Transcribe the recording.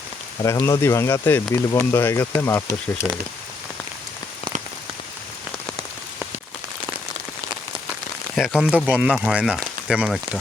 আর এখন নদী ভাঙ্গাতে বিল বন্ধ হয়ে গেছে, মাছও শেষ হয়ে গেছে। এখন তো বন্যা হয় না তেমন একটা।